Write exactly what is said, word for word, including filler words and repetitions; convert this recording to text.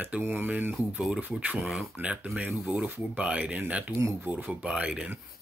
the woman who voted for Trump, not the man who voted for Biden, not the woman who voted for Biden.